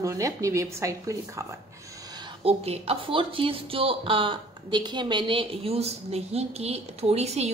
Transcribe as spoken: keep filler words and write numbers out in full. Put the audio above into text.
उन्होंने अपनी वेबसाइट पे लिखा हुआ है। ओके, अब फोर्थ चीज़ जो आ, देखिए मैंने यूज़ नहीं की, थोड़ी सी।